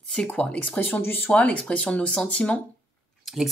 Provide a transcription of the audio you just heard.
C'est quoi? L'expression du soi, l'expression de nos sentiments,